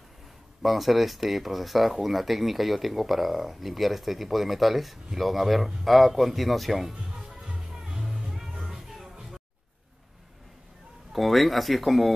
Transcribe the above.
Van a ser procesadas con una técnica que yo tengo para limpiar este tipo de metales y lo van a ver a continuación. Como ven, así es como